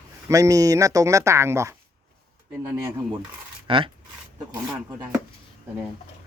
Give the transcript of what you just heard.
ไม่มีหน้าตรงหน้าต่างบ่ เป็นระแนงข้างบน ฮะ เจ้าของบ้านเขาได้ระแนง